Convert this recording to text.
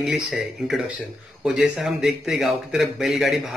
English है introduction. वो जैसा हम देखते हैं गांव की तरफ बैलगाड़ी।